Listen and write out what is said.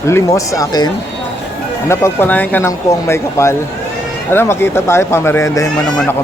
Limos sa akin. Napagpalayan ka ng Poong Maykapal. Alam, makita tayo, pameriendahin mo naman ako.